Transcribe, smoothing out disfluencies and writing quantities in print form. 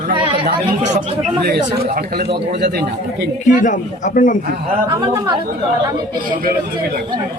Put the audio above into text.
দাঁত মুখ সব খুলে গেছে, আটকালে তো অত বড় যেতই না। কি নাম আপনার? নাম কি? আমার নাম মালতী পাল, আমি পেশেন্টের হচ্ছে।